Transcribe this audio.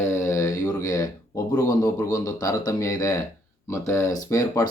ಇವ್ರಿಗೆ ಒಬ್ರಿಗೊಂದು ಒಬ್ರಿಗೊಂದು ತಾರತಮ್ಯ ಇದೆ, ಮತ್ತು ಸ್ಪೇರ್ ಪಾರ್ಟ್ಸ್.